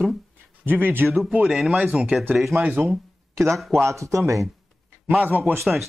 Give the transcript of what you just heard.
Dividido por n mais 1, que é 3 mais 1, que dá 4 também. Mais uma constante?